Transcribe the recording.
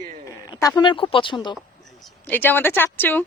তাফামের খুব পছন্দ। এই যে আমাদের চাচ্চু।